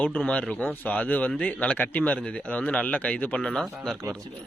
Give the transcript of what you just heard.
Powder மாதிரி இருக்கும். So அது வந்து நல்லா கட்டி மாதிரி இருந்தது. அதை வந்து நல்லா இது பண்ணனா இருக்கு பாருங்க.